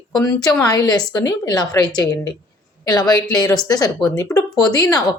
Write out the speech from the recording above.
కొంచెం ఆయిల్ వేసుకొని ఇలా ఫ్రై చేయండి. ఇలా వైట్ లేయర్ వస్తే సరిపోతుంది. ఇప్పుడు పుదీనా.